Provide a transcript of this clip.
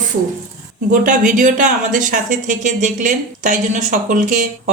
গোটা ভিডিওটা আমাদের সাথে থেকে দেখলেন, তাই জন্য সকলকে।